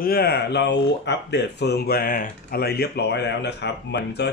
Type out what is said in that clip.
เมื่อเราอัปเดตเฟิร์มแวร์อะไรเรียบร้อยแล้วนะครับ มันก็